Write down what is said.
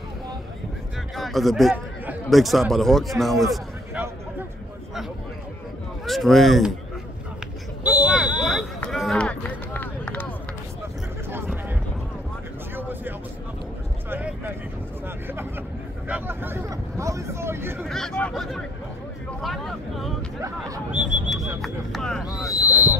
That's a big, big shot by the Hawks. Now it's screen.